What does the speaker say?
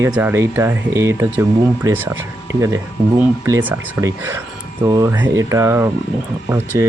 ঠিক আছে। আর এটা হচ্ছে বুম প্রেসার, ঠিক আছে, broom placer sorry. তো এটা হচ্ছে।